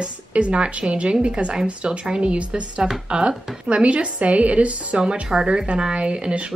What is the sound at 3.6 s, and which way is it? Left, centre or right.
A woman's voice, right.